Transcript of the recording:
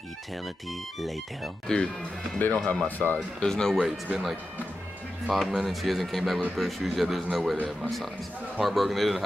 Eternity later. Dude, they don't have my size. There's no way. It's been like 5 minutes. He hasn't came back with a pair of shoes yet. There's no way they have my size. Heartbroken. They didn't.